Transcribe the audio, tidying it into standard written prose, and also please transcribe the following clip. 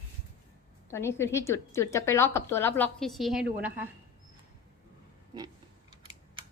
ตัวนี้คือที่จุดจะไปล็อกกับตัวรับล็อกที่ชี้ให้ดูนะคะ เนี่ย